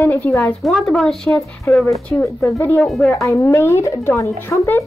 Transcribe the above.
And if you guys want the bonus chance, head over to the video where I made Donny Trumpet.